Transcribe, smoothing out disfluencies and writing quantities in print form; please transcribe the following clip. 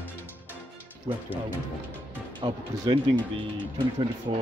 We are presenting the 2024.